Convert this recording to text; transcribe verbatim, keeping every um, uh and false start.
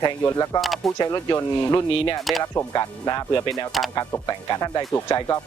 ทงยนต์แล้วก็ผู้ใช้รถยนต์รุ่นนี้เนี่ยได้รับชมกันนะเผื่อเป็นแนวทางการตกแต่งกัน ท่านใดถูกใจก็